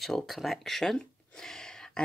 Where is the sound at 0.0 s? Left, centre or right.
Centre.